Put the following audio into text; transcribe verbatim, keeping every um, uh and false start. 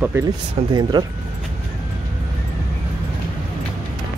Papeles antes de entrar.